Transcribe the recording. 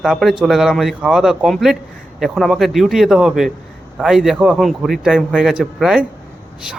তারপরে চলে গেলাম এই খাওয়া দাওয়া কমপ্লিট, এখন আমাকে ডিউটি যেতে হবে। তাই দেখো এখন ঘড়ির টাইম হয়ে গেছে প্রায়।